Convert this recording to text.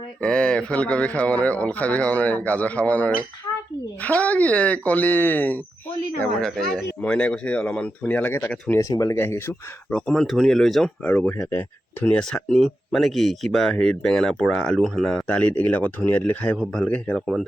ফুলকবি খাব নোৱাৰে, ওলকবি খাব নোৱাৰে, গাজৰ খাব নোৱাৰে। খা কি কলি। বঢ়িয়াকৈ মইনাই কৈছে অলপমান ধনিয়া লাগে, তাকে ধনিয়া ছিঙিব লাগে আহি গৈছোঁ। আৰু অকণমান ধনিয়া লৈ যাওঁ আৰু বঢ়িয়াকৈ ধনিয়া চাটনি, মানে কি কিবা হেৰিত বেঙেনা পোৰা, আলু সানা, দালিত এইবিলাকত ধনিয়া দিলে খাই খুব ভাল লাগে, সেইকাৰণে অকণমান।